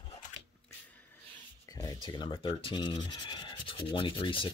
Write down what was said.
Okay, ticket number 13, 23, 6.